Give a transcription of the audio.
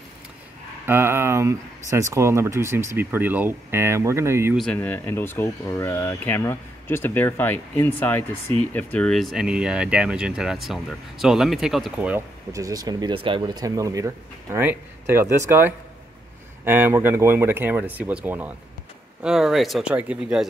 Since coil number 2 seems to be pretty low, and we're going to use an endoscope or a camera just to verify inside to see if there is any damage into that cylinder. So let me take out the coil, which is just going to be this guy with a 10 millimeter. All right, take out this guy, and we're going to go in with a camera to see what's going on. All right, so I'll try to give you guys